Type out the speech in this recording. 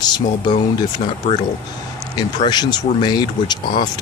Small-boned, if not brittle. Impressions were made which oft